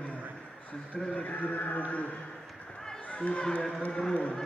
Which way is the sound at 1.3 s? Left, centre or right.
Left.